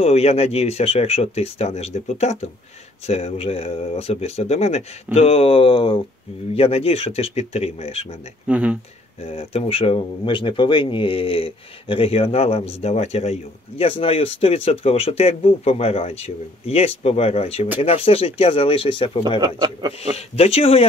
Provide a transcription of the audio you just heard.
Я надіюся, що якщо ти станеш депутатом, це вже особисто до мене, то я надіюся, що ти ж підтримаєш мене. Тому що ми ж не повинні регіоналам здавати район. Я знаю 100%, що ти як був помаранчевим, є помаранчевим, і на все життя залишишся помаранчевим. До чого я